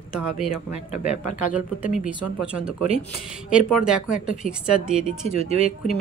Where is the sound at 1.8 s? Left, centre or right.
Centre.